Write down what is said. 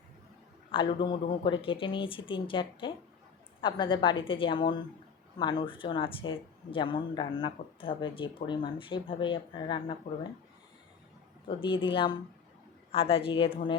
আলু ডুমু ডুমু করে কেটে নিয়েছি 3-4টে। আপনাদের বাড়িতে যেমন মানুষজন আছে, যেমন রান্না করতে হবে যে পরিমাণ, সেইভাবেই আপনারা রান্না করবেন। তো দিয়ে দিলাম আদা, জিরে, ধনে।